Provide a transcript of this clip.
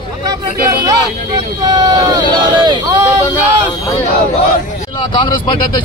జిల్లా కాంగ్రెస్ పార్టీ అధ్యక్షుడు.